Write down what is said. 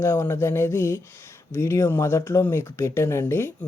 ఉన్నదనేది video మొదట్లో మీకు పెట్టానండి.